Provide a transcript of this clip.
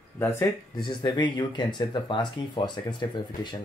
That's it. This is the way you can set the passkey for second step verification.